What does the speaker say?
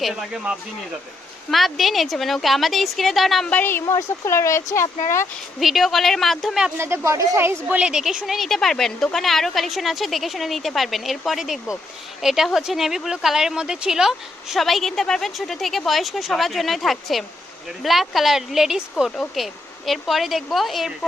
লাগে মাপ দিয়ে নিয়ে যাবে। মাপ দিয়ে নিয়ে যাবেন। ওকে, আমাদের স্ক্রিনে দেওয়া নাম্বারে ইমো হোয়াটসঅ্যাপ খোলা রয়েছে, আপনারা ভিডিও কলের মাধ্যমে আপনাদের বডি সাইজ বলে দেখে শুনে নিতে পারবেন। দোকানে আরও কালেকশন আছে, দেখে শুনে নিতে পারবেন। এরপরে দেখব, এটা হচ্ছে নেভি ব্লু কালারের মধ্যে ছিল, সবাই কিনতে পারবেন, ছোট থেকে বয়স্ক সবার জন্যই থাকছে। Black colour ladies coat. Okay, এরপরে দেখবো, এরপর।